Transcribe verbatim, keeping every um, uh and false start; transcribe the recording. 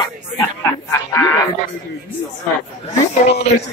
You put all that shit.